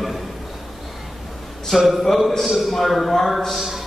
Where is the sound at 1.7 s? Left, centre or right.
Centre.